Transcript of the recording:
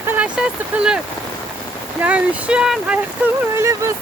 Arkadaşlar sıkılır. Yani şu an ayakkabım öyle.